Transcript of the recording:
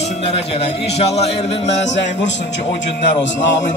Günlərə gələk. İnşallah Elvin mənə zəng vursun ki, o günlər olsun. Amin.